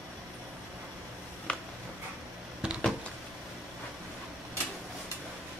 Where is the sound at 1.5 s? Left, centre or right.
Left.